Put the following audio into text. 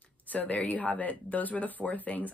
So there you have it. Those were the 4 things.